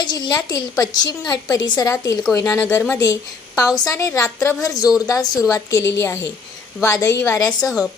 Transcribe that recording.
जिल्ह्यातील पश्चिम घाट परिसरातील कोयनानगरमध्ये पावसाने रात्रभर जोरदार सुरुवात केलेली आहे. वादळी वाऱ्यासह.